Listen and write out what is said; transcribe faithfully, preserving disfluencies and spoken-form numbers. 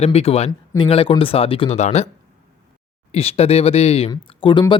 ആരംഭിക്കുവാൻ നിങ്ങളെക്കൊണ്ട് സാധിക്കുന്നതാണ്. ഇഷ്ടദേവതയെയും കുടുംബ.